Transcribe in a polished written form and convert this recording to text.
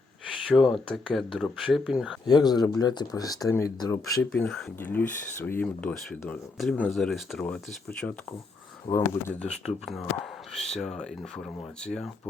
Що таке дропшипінг? Як заробляти по системі дропшипінг? Ділюсь своїм досвідом. Потрібно зареєструватись спочатку. Вам буде доступна вся інформація.